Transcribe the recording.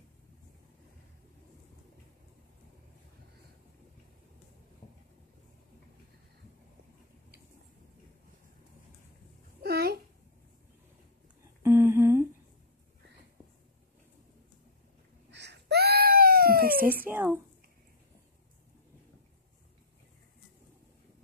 Nine. Mm-hmm. Okay, stay still.